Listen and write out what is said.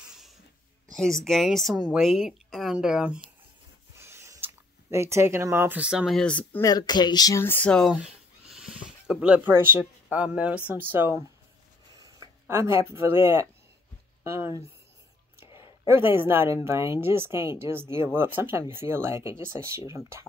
He's gained some weight, and they taking him off of some of his medication, so the blood pressure medicine. So I'm happy for that. Everything's not in vain. You just can't just give up. Sometimes you feel like it. Just say, shoot, I'm tired.